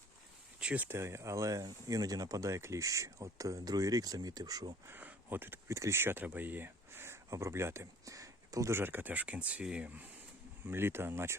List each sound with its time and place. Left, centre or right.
0.6 s a sound: centre
0.9 s speech: right
4.9 s speech: right
8.8 s speech: right
10.7 s speech: right